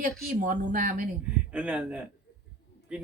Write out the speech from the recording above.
รียกพี่หมอหนูนาไหมนี่ นั่นแหละ